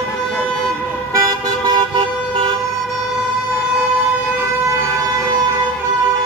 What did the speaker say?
(no speech)